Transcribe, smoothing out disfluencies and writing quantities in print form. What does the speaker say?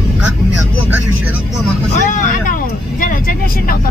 Cá cũng nhà qua cá sửa sửa nó qua mà có sửa. Đâu, giờ là chân cho xin đầu.